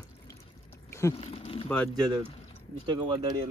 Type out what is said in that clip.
ಬಾಜ್ಜದ ಇಷ್ಟಕ್ಕೆ ಒದ್ದಾಡಿ.